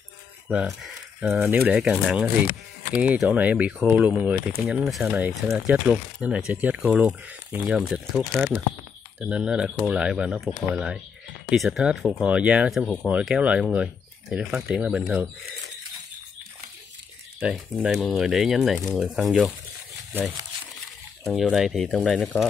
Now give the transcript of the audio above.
Và nếu để càng nặng thì cái chỗ này bị khô luôn mọi người, thì cái nhánh sau này sẽ chết luôn, nhánh này sẽ chết khô luôn. Nhưng do mình xịt thuốc hết nè, cho nên nó đã khô lại và nó phục hồi lại. Khi xịt hết phục hồi da nó sẽ phục hồi kéo lại mọi người, thì nó phát triển là bình thường. Đây, đây mọi người để nhánh này mọi người khoan vô đây, khoan vô đây thì trong đây nó có.